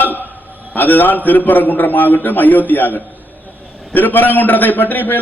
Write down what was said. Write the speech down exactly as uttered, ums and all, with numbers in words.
அதுதான் திருப்பரங்குன்றம் ஆகட்டும், அயோத்தி ஆகட்டும். திருப்பரங்குன்றத்தை பற்றி.